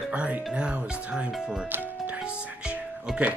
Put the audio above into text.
All right, now it's time for dissection. Okay.